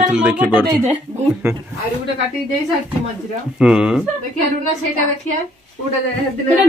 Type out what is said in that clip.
ଦେଖିପାରୁଥିବେ। ଆହୁରି ଗୋଟେ କାଟିକି ଦେଇ ସାରିଛି ମଝିର। ଦେଖିଆ ରୁନା, ସେଇଟା ଦେଖିଆ କୋଉଟା।